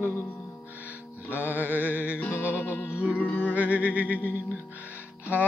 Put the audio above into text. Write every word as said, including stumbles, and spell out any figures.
Like the rain.